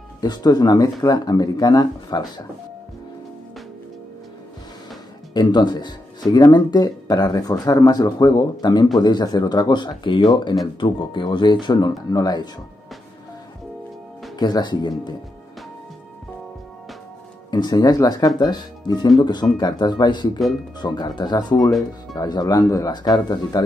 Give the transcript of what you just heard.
Esto es una mezcla americana falsa. Entonces, seguidamente, para reforzar más el juego, también podéis hacer otra cosa, que yo en el truco que os he hecho no la he hecho, que es la siguiente. Enseñáis las cartas diciendo que son cartas bicycle, son cartas azules, vais hablando de las cartas y tal.